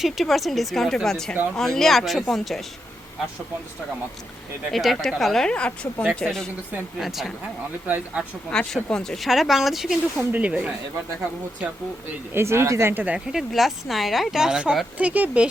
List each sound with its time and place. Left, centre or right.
0.0 s speech: centre
4.7 s speech: centre
7.0 s speech: centre
7.9 s speech: centre
8.4 s speech: centre
10.2 s speech: centre
12.3 s speech: right
13.0 s speech: centre
13.2 s speech: centre